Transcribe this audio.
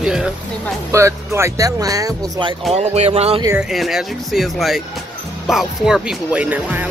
Yeah. But like that line was like all the way around here, and as you can see, it's like about 4 people waiting in line.